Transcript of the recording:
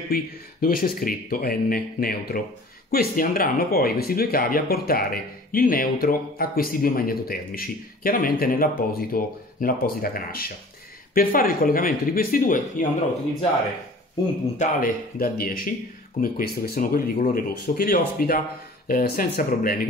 Qui dove c'è scritto N, neutro. Questi andranno poi, questi due cavi, a portare il neutro a questi due magnetotermici, chiaramente nell'apposita canascia. Per fare il collegamento di questi due io andrò a utilizzare un puntale da 10, come questo, che sono quelli di colore rosso, che li ospita senza problemi.